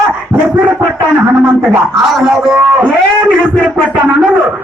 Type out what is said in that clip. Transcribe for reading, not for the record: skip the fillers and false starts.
ಹೆಸರು ಕೊಟ್ಟಾನ ಹನುಮಂತಗ. ಹೌದು. ಏನ್ ಹೆಸರು ಕೊಟ್ಟಾನ ಅನ್ನೋದು.